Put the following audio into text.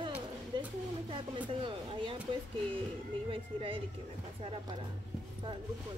De hecho, me estaba comentando allá pues que le iba a decir a Eddie que me pasara para el grupo.